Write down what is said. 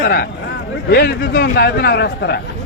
ಏನಿದ್ದು ಒಂದು ಇದನ್ನ ಅವ್ರು ಹಚ್ತಾರ.